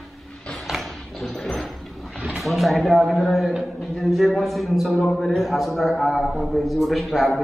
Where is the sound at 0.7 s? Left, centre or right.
Centre.